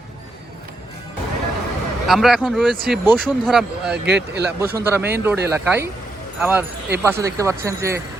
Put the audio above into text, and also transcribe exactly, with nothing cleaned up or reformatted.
আমরা এখন রয়েছি Bashundhara gate, Bashundhara main road এলাকায়। আমার এই পাশে দেখতে পাচ্ছেন যে।